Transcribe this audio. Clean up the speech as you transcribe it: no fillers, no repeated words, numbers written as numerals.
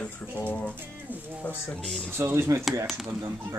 3, 4, 5, 6. Indeed. So it leaves me with 3 actions. I'm done.